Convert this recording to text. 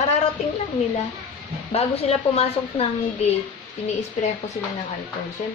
Kararating lang nila. Bago sila pumasok ng gate, ini-spray ko sila ng alcohol. Siyempre,